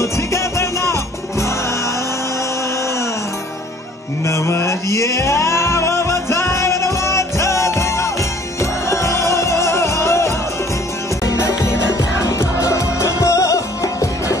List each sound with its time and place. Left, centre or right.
0.0 s music: left
4.3 s music: left